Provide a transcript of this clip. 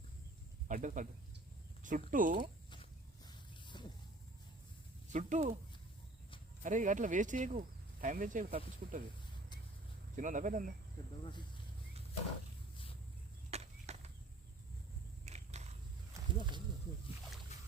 పడ్డది పడ్డది. చుట్టూ చుట్టూ. అరే, ఇక అట్లా వేస్ట్ చేయకు, టైం వేస్ట్ చేయకు, తప్పించుకుంటుంది. చిన్నదా పెద్ద? పెద్ద.